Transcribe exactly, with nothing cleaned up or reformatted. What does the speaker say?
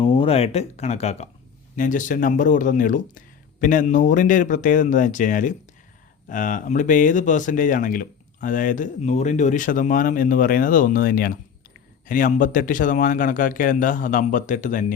നൂറായിട്ട് കണക്കാക്കാം. ഞാൻ ജസ്റ്റ് ഒരു നമ്പർ കൊടുത്തതന്നേ ഉള്ളൂ. പിന്നെ നൂറിന്റെ ഒരു പ്രത്യേകത എന്താണെന്ന് വെച്ച് കഴിഞ്ഞാൽ, നമ്മളിപ്പോൾ ഏത് പെർസെൻറ്റേജ് ആണെങ്കിലും, അതായത് നൂറിന്റെ ഒരു ശതമാനം എന്ന് പറയുന്നത് ഒന്ന് തന്നെയാണ്. ഇനി അമ്പത്തെട്ട് ശതമാനം കണക്കാക്കിയാൽ എന്താ? അത് അമ്പത്തെട്ട് തന്നെയാണ്.